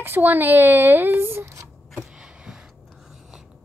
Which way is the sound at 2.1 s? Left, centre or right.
Centre.